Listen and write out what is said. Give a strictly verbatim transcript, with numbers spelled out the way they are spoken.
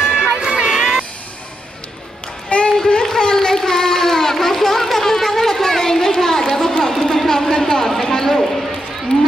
เองทุกคนเลยค่ะ ขอเสียงปรบมือดังให้กับตัวเองด้วยค่ะ เดี๋ยวมาขอบคุณพร้อมๆกันก่อนนะคะลูก